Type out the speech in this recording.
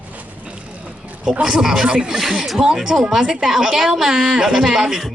พก พกถุงพลาสติกพกถุงพลาสติกแต่เอาแก้วมา แล้ว ใช่ไหม ที่บ้านมีถุง